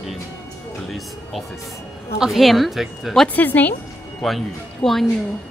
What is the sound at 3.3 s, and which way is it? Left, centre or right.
Speech, left.